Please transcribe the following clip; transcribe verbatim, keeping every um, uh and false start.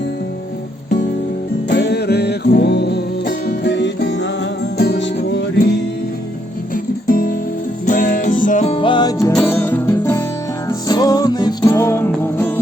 Переходить наш поріг, не завадять сон і втома.